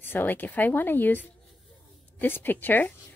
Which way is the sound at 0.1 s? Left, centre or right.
Left.